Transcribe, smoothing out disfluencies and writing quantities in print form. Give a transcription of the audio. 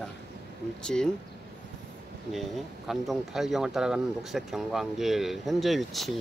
울진, 예, 관동 8경을 따라가는 녹색 경관길 현재 위치.